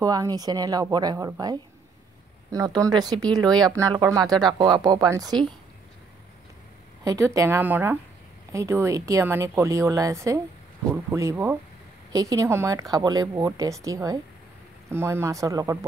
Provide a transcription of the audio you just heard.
आंनि चेनेलाव बरायहरबाय। নতুন ৰেচিপি লৈ আপোনালোকৰ মাজত আকৌ পানচি। সেইটো টেঙা মৰা, সেইটো এতিয়া মানে কলি ওলাই আছে, ফুল ফুলিব। সেইখিনি সময়ত খাবলৈ বহুত টেষ্টি হয়। মই মাছৰ লগত।